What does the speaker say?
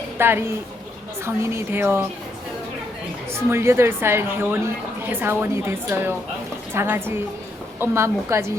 딸이 성인이 되어 28살 회사원이 됐어요. 장아지 엄마 목까지.